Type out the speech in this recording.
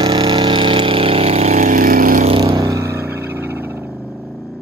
(no speech)